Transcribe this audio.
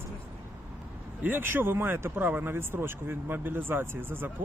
І якщо ви маєте право на відстрочку від мобілізації за законом,